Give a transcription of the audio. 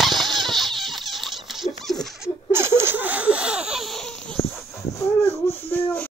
Oh la grosse merde.